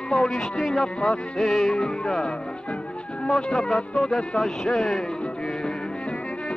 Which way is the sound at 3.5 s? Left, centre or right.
Left.